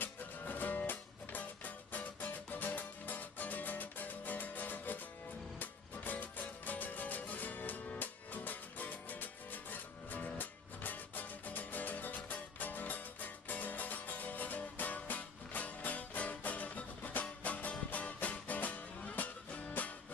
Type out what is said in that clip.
(no speech)